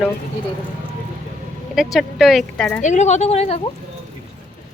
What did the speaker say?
এটা ছোট্ট একতারা। এগুলো কত করে কাকু?